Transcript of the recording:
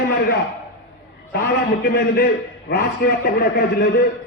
చాలా ముఖ్యమైనది, రాష్ట్ర వ్యాప్తంగా కూడా ఎక్కడ లేదు.